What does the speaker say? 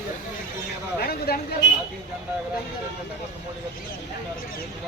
మీద జాతీయ జెండా ఎగరాలి. ఏదైతే నరేంద్ర మోడీ గారి పిలుపు మేరకు.